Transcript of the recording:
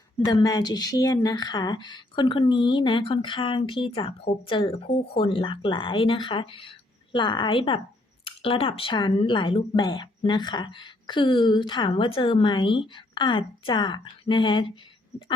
The Magician นะคะ คนคนนี้นะค่อนข้างที่จะพบเจอผู้คนหลากหลายนะคะ หลายแบบ ระดับชั้นหลายรูปแบบนะคะ คือถามว่าเจอไหมอาจจะนะคะ